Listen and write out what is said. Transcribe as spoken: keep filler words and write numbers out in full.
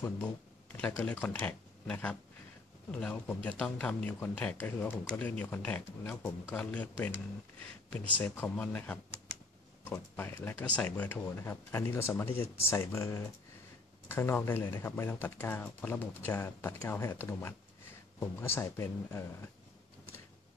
Phone Book แล้วก็เลือก Contact นะครับ แล้วผมจะต้องทำ new contact ก็คือว่าผมก็เลือก new contact แล้วผมก็เลือกเป็นเป็น save common นะครับ กดไปแล้วก็ใส่เบอร์โทรนะครับ อันนี้เราสามารถที่จะใส่เบอร์ข้างนอกได้เลยนะครับ ไม่ต้องตัดเก้าเพราะระบบจะตัดเก้าให้อัตโนมัติ ผมก็ใส่เป็นเอ่อ